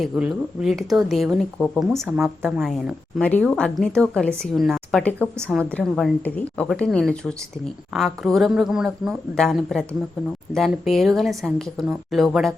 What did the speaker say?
తెగుళ్ళు. వీటితో దేవుని కోపము సమాప్తమాయెను. మరియు అగ్నితో కలిసి ఉన్న స్ఫటికపు సముద్రం వంటిది ఒకటి నేను చూచితిని. ఆ క్రూర మృగమునకును దాని ప్రతిమకును దాని పేరుగల సంఖ్యకును లోబడక.